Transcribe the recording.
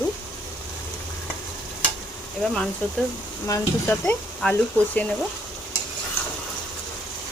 এবার মাংসর সাথে আলু কষিয়ে নেব।